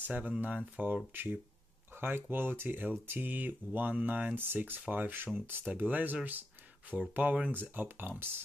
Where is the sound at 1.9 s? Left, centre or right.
Right.